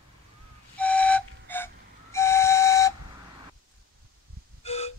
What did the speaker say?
(no speech)